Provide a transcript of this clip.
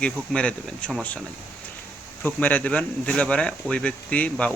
ফুঁক মেরে দেবেন, সমস্যা নাই। ফুঁক মেরে দেবেন, দিলে পরে ওই ব্যক্তি বা।